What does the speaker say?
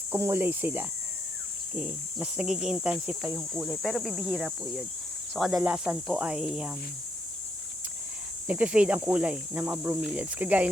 Kumulay sila. Okay. Mas nagiging intensify yung kulay. Pero bibihira po yun. So, kadalasan po ay nagpe-fade ang kulay ng mga bromeliads. Kagaya